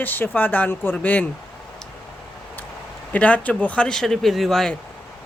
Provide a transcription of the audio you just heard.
শেফা দান করবেন। এটা হচ্ছে বুখারী শরীফের রিওয়ায়েত।